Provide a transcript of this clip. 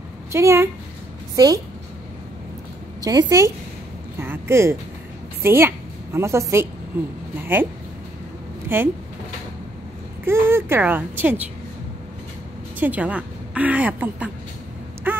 Junior, sit. Junior, sit. 啊，good. Sit 啦，妈妈说 sit。嗯，来，hand, hand. Good girl, change, change 好不好？哎呀，棒棒。